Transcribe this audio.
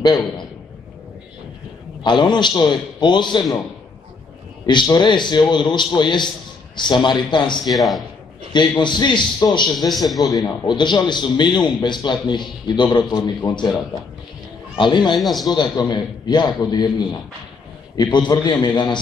Beogradu. Ali ono što je posebno i što resi ovo društvo jest samaritanski rad. Tijekom svih 160 godina održali su milijun besplatnih i dobrotvornih koncerata. Ali ima jedna zgoda koja me jako dirnula i potvrdio mi je danas.